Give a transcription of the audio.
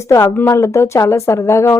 అభిమానులతో చాలా సరదాగా.